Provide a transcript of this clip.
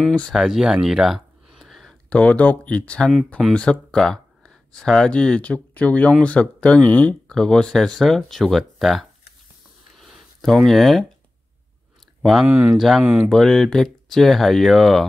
사지하니라. 도독 이찬 품석과 사지 죽죽 용석 등이 그곳에서 죽었다. 동해 왕장벌 백제하여.